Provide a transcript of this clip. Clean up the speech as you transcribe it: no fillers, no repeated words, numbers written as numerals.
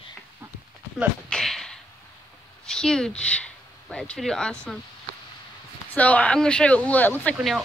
Look, it's huge, but it's pretty awesome. So I'm gonna show you what it looks like when you